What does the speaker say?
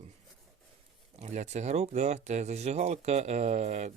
Для цигарок, да, це зажигалка.